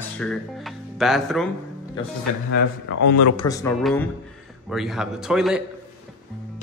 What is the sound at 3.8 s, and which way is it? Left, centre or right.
Speech, centre.